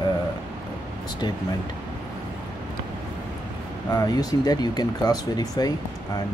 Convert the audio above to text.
statement. Using that you can cross verify and